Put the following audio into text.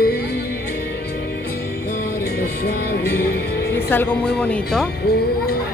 Y es algo muy bonito.